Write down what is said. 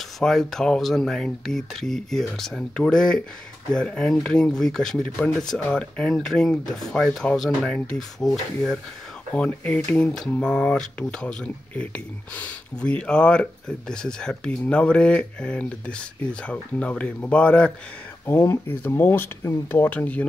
5093 years, and today they are entering, we Kashmiri Pandits are entering the 5094th year on 18th March 2018. This is Happy Navreh, and this is how Navreh Mubarak. Om is the most important,